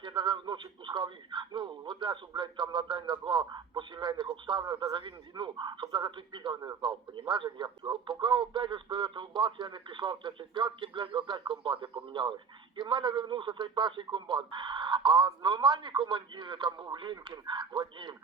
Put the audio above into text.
Я навіть вночі пускав їх, ну, в Одесу, блядь, там на день, на два по сімейних обставинах, даже він, ну, щоб даже той підар не знав, понімаєш, як я. Поки опять же перетрубація не пішла в 35-ки, блядь, опять комбати помінялись. І в мене вернувся цей перший комбат. А нормальні командири, там був Лінкін, Вадим.